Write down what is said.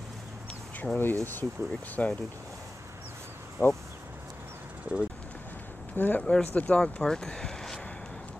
Charlie is super excited. Oh, here we go. Yeah, there's the dog park.